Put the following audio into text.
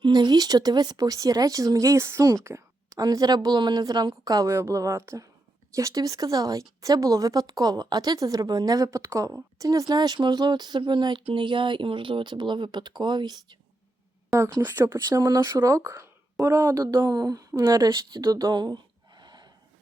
Навіщо ти висипав всі речі з моєї сумки? А не треба було мене зранку кавою обливати. Я ж тобі сказала, це було випадково, а ти це зробив не випадково. Ти не знаєш, можливо, це зробив навіть не я, і, можливо, це була випадковість. Так, ну що, почнемо наш урок? Ура, додому! Нарешті додому.